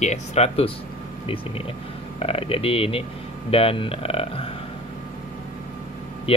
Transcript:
GS100 di sini ya. Jadi ini dan.